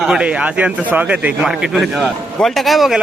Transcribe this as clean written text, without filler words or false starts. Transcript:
कुठे आज यांचं स्वागत आहे मार्केटमध्ये. गोल्टा काय बघायला?